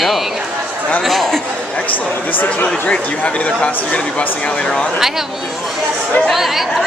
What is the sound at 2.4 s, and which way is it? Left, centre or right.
Speech, left.